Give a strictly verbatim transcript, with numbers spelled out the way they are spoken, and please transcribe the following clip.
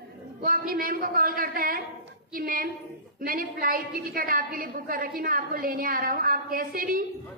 वो अपनी मैम को कॉल करता है कि मैम, मैंने फ्लाइट की टिकट आपके लिए बुक कर रखी, मैं आपको लेने आ रहा हूँ, आप कैसे भी।